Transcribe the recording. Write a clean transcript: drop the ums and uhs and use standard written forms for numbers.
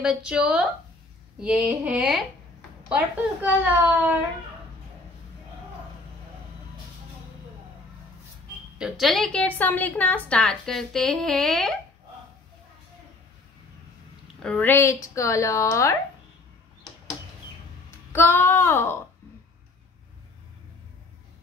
बच्चों, ये है पर्पल कलर। तो चलिए किड्स, हम लिखना स्टार्ट करते हैं। रेड कलर, क।